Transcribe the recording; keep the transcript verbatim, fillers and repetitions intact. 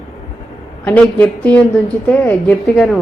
అనే జ్ఞప్తి ఉంచితే జ్ఞప్తిగానే.